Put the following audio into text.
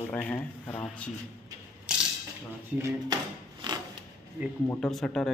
रहे हैं रांची। रांची में एक मोटर शटर है।